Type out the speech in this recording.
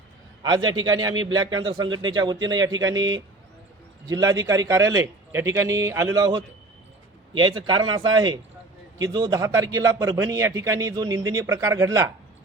आज या ठिकाणी आम्ही ब्लॅक पॅन्थर संघटनेच्या वतीनं या ठिकाणी जिल्हाधिकारी कार्यालय या ठिकाणी आलेलो आहोत. याचं कारण असं आहे की जो 10 तारखेला परभणी या ठिकाणी जो निंदनीय प्रकार घडला.